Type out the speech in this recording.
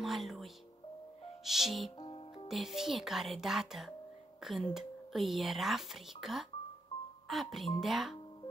Lui și de fiecare dată când îi era frică, aprindea.